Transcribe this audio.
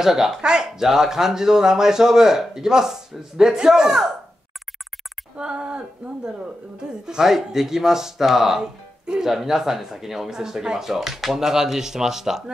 しょうか。はい。じゃあ漢字の名前勝負いきます。 Let's go。わー、なんだろう。はい、できました。じゃあ皆さんに先にお見せしておきましょう。こんな感じにしてました。